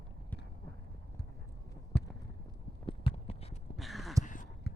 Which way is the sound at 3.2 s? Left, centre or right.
Left.